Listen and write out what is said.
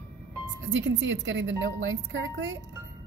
So as you can see, it's getting the note lengths correctly.